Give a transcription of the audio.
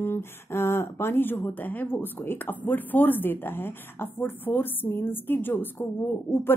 पानी जो होता है वो उसको एक अपवर्ड फोर्स देता है। Upward force means कि जो उसको वो ऊपर।